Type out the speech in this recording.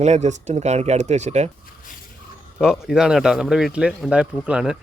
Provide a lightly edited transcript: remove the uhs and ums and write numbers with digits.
നിങ്ങളെ ജസ്റ്റ് ഒന്ന് കാണിക്കുക അടുത്ത് വെച്ചിട്ട്. അപ്പോൾ ഇതാണ് കേട്ടോ നമ്മുടെ വീട്ടിൽ ഉണ്ടായ പൂക്കളാണ്.